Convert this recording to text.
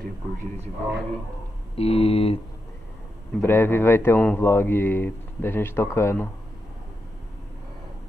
Tenham curtido esse vlog. E em breve vai ter um vlog da gente tocando.